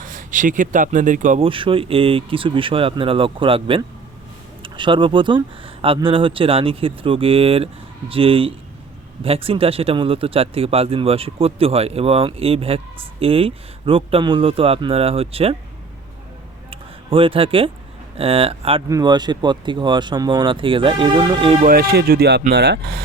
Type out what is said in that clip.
সেক্ষেত্রে আপনাদেরকে অবশ্যই এই কিছু বিষয় আপনারা লক্ষ্য রাখবেন। সর্বপ্রথম আপনারা হচ্ছে রানীক্ষেত রোগের যেই ভ্যাকসিনটা সেটা মূলত 4 থেকে 5 দিন বয়সে করতে হয় এবং এই রোগটা মূলত আপনারা হচ্ছে হয়ে থাকে 8 দিন বয়সের পর থেকে হওয়ার সম্ভাবনা থেকে যায়। এই জন্য এই বয়সে যদি আপনারা